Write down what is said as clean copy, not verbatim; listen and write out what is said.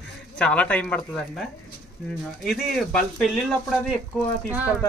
చాలా టైం పడుతుందండి. ఇది పెళ్ళిళ్ళప్పుడు అది ఎక్కువ తీసుకెళ్తారు.